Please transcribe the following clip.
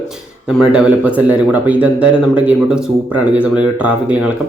നമ്മുടെ ഡെവലപ്പേഴ്സ് എല്ലാവരും കൂടെ. അപ്പോൾ ഇതെന്തായാലും നമ്മുടെ ഗെയിമിലോട്ട് സൂപ്പറാണ് ഗൈസ്. നമ്മൾ ട്രാഫിക്കിൽ കളക്കം.